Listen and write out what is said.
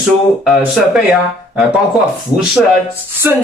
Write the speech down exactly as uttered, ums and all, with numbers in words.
输呃设备啊，呃，包括服饰啊，甚。